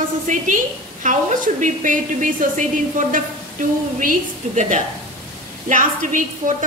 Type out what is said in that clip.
Society, how much should be paid to be society for the 2 weeks together? Last week 4.